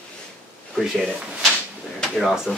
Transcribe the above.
Appreciate it. You're awesome.